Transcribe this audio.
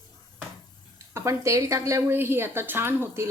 आपण तेल टाकल्यामुळे ही आता छान होतील.